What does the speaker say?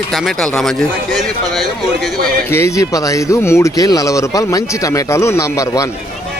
టమాటాలు రామాంజీ. కేజీ 15, 3 కేజీలు 40. కేజీ 15, 3 కేజీలు 40 రూపాయలు. మంచి టమాటాలు నంబర్ 1.